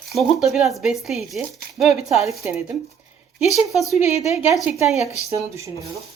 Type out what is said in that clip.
Nohut da biraz besleyici. Böyle bir tarif denedim. Yeşil fasulyeye de gerçekten yakıştığını düşünüyorum.